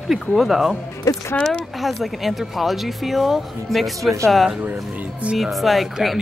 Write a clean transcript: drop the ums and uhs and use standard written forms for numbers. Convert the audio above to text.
Pretty cool though. It's kind of has like an Anthropologie feel meets mixed with a hardware meets like Crate and